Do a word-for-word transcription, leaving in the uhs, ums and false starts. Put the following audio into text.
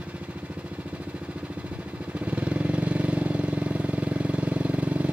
(no speech)